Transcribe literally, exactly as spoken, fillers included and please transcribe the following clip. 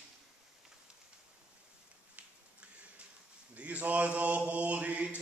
These are the holy